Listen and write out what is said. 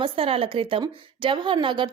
సంవత్సరాల క్రితం జవహర్ నగర్.